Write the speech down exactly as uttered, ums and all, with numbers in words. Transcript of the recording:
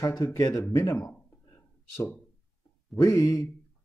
Try to get the minimum. So we